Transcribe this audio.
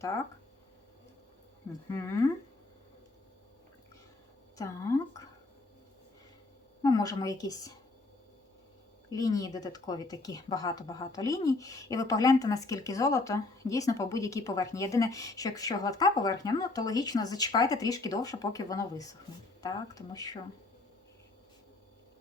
Так. Угу. Так. Ми можемо якісь лінії додаткові, такі багато-багато ліній. І ви погляньте, наскільки золото дійсно по будь-якій поверхні. Єдине, що якщо гладка поверхня, ну, то логічно зачекайте трішки довше, поки воно висохне. Так, тому що.